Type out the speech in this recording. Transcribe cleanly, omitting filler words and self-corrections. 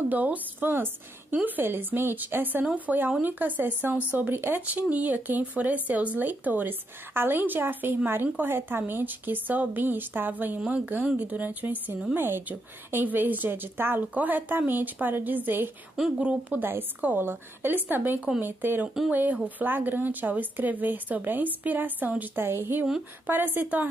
Os fãs. Infelizmente, essa não foi a única seção sobre etnia que enfureceu os leitores, além de afirmar incorretamente que Sobin estava em uma gangue durante o ensino médio, em vez de editá-lo corretamente para dizer um grupo da escola. Eles também cometeram um erro flagrante ao escrever sobre a inspiração de Tae-hyun para se tornar